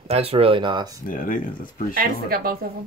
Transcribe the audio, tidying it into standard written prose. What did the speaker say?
That's really nice. Yeah, it is. It's pretty sharp. Addison got both of them.